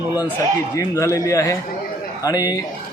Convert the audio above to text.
मुलांसाठी जिम झालेली आहे आणि.